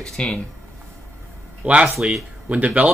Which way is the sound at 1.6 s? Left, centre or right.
Right.